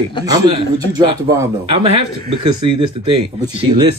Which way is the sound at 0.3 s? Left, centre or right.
Centre.